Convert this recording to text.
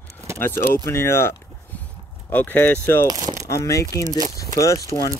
Let's open it up. Okay, so I'm making this first one.